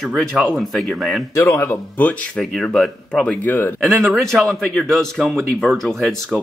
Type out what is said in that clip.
Ridge Holland figure, man. Still don't have a Butch figure, but probably good. And then the Ridge Holland figure does come with the Virgil head sculpt.